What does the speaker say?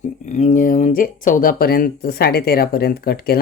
म्हणजे 14पर्यंत, 13.5पर्यंत कट केला.